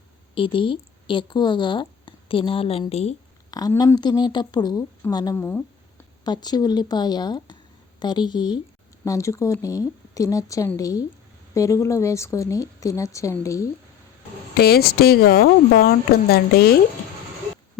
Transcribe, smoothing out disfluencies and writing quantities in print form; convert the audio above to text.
ఇది ఎక్కువగా తినాలండి. అన్నం తినేటప్పుడు మనము పచ్చి ఉల్లిపాయ తరిగి నంచుకొని తినచ్చండి. పెరుగులో వేసుకొని తినచ్చండి. టేస్టీగా బాగుంటుందండి.